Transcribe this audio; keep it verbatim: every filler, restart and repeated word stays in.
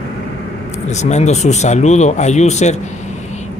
Les mando su saludo a User.